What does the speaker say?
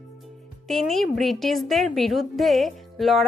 তিনি ব্রিটিশদের বিরুদ্ধে লড়াই।